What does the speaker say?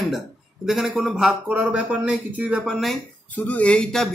কিন্তু এখানে কোনো ভাগ করার ব্যাপার নেই, কিছুই ব্যাপার নেই, শুধু এইটা।